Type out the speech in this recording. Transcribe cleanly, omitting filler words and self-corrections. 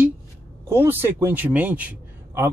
E, consequentemente,